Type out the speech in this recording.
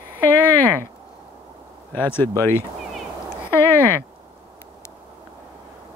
That's it, buddy.